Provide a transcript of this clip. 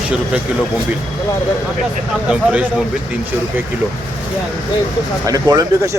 300 रुपये किलो बोंबील, एकदम फ्रेश बोंबील, 300 रुपये किलो. आणि कोळंबी कशी?